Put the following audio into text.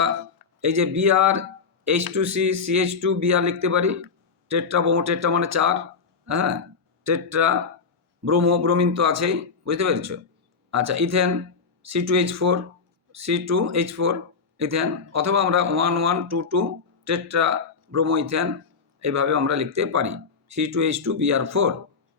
এই যে Br H2C CH2 Br লিখতে পারি। Tetra bromo, tetra মানে চার, হ্যাঁ, tetra bromo, bromine তো আছেই, বুঝতে পেরেছো? আচ্ছা, ethane C2H4 C2H4 ethane, অথবা আমরা 1 1 2 2 tetra bromo ethane, এইভাবে আমরা লিখতে পারি, C2H2Br4।